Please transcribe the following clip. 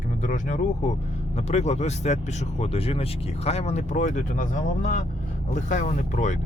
Дорожнього руху, наприклад, ось стоять пішоходи, жіночки. Хай вони пройдуть, у нас головна, але хай вони пройдуть.